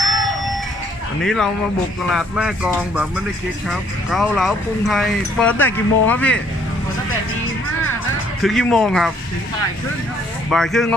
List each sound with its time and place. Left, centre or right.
0.0 s music: centre
1.2 s speech: centre
8.4 s speech: centre
10.5 s speech: centre